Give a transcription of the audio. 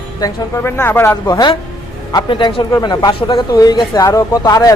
Tension করবেন না, আবার আসবো। হ্যাঁ, আপনি টেনশন করবেন না, 500 টাকা তো হয়ে গেছে, আরো কত 2,500।